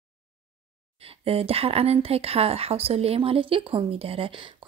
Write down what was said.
ድሓር ኣነ እንታይ ክሓውሰሉ እየ ማለት እዩ? ኮሚደረ።